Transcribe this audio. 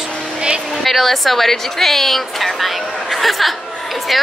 All right, Alyssa, what did you think? Terrifying. It